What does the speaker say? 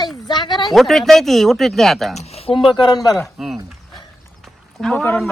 जागा राहील. उठवीत नाही ती, उठवीत नाही आता. कुंभकरण बरा. हम्म. कुंभकरण.